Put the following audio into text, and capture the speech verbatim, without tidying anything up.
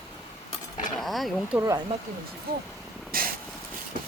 자, 용토를 알맞게 놓으시고.